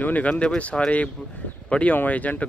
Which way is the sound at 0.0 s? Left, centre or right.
Left.